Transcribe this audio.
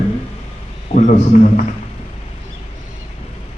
കൊല്ലം സമ്മേളനം.